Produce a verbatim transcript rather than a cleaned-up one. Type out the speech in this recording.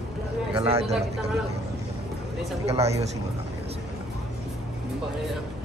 Teka lang, idol. Teka lang, teka lang, teka lang. Teka lang, ayusin ko lang. Ayusin ko lang.